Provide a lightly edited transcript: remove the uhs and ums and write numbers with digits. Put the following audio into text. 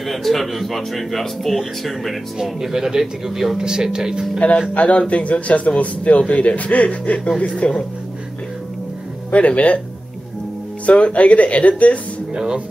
Turbulence by Dreamgirl, that's 42 minutes long. Yeah, but I don't think it'll be on cassette tape. And I don't think that Chester will still beat it. It'll be still. Wait a minute. So, are you gonna edit this? No.